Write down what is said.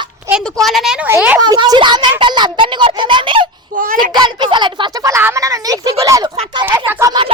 ఎందుకు పోలే నేను? ఏ పిచ్చిరా మెంటల్, అందరినీ కొడుతుందండి. సిగ్గు అనిపిస్తలేదు. First of all ఆమె నన్ను, నీకు సిగ్గులేదు. ఏ, తక్కువ.